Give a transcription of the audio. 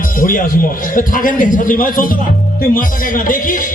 ধরিয়া আসিম। থাকেন কে শাশুড়ি মা, চঞ্চলা, তুই মাটাকে একনা দেখিস।